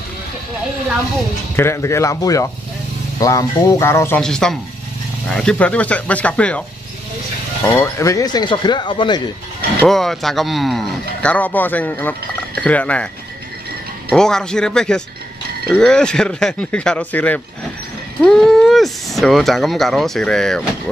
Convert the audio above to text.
Ngei lampu. Gerek ndekek lampu ya. Lampu karo sound system. Nah, iki berarti wis kabeh ya. Oh, wingi sing iso gerak apa nih iki? Oh, cangkem. Karo apa sing gerak neh? Oh, karo siripe, guys. Wis keren karo sirip. Wus, oh cangkem karo sirip.